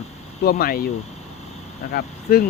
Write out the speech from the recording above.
ตัวใหม่อยู่ นะครับ ซึ่ง